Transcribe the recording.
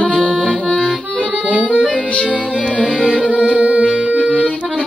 Polješala.